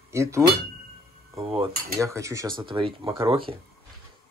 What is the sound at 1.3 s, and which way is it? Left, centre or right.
Cutlery, centre.